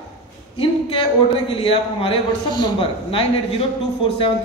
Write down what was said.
इनके ऑर्डर के लिए आप हमारे व्हाट्सएप नंबर 980247।